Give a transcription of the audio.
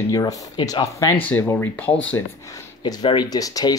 It's offensive or repulsive. It's very distasteful.